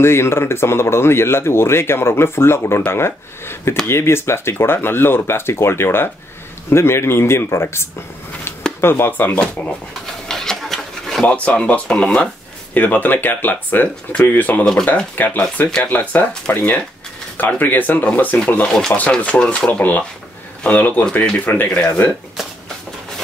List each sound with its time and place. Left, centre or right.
0.0 s speech: left
10.2 s a sound: centre
11.2 s speech: centre
14.6 s speech: centre
15.1 s speech: left
18.7 s speech: centre
18.9 s speech: centre